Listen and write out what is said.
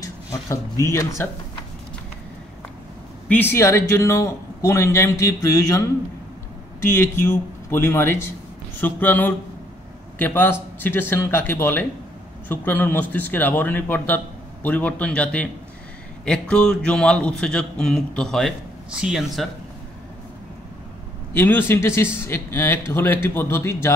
অর্থাৎ B answer. PCR এর জন্য কোন এনজাইমটি প্রয়োজন? TAQ polymerase. শুক্রাণুর ক্যাপাসিটেশন কাকে বলে? শুক্রাণুর মস্তিষ্কের আবরণী পর্দার পরিবর্তন যাতে অ্যাক্রোজোমাল উৎসেচক উন্মুক্ত হয়, সি অ্যান্সার। এমিওসিনথেসিস হলো একটি পদ্ধতি যা